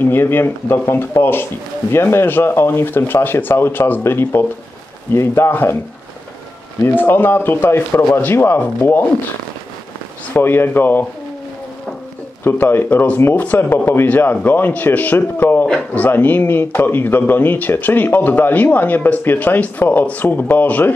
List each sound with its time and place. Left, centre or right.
0.0 s speech: left
6.8 s speech: left
10.3 s a man's voice: left
12.4 s a man's voice: left
15.6 s a man's voice: centre